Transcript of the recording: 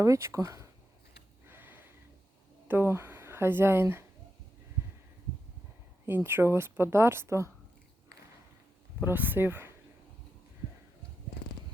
Травичку, то хазяїн іншого господарства просив.